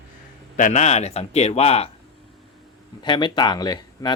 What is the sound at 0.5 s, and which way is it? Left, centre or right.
A man's voice, left.